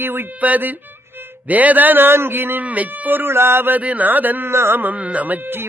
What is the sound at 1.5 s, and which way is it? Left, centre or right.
Speech, right.